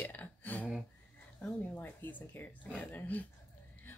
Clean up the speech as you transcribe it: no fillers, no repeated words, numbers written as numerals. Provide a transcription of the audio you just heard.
Yeah. Mm-hmm. I don't even like peas and carrots together.